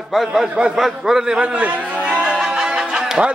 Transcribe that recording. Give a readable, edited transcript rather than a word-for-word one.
Vas, vas, vas, vas, órale, órale. Vas.